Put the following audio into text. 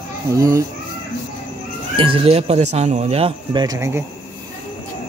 इसलिए परेशान हो जा बैठने के।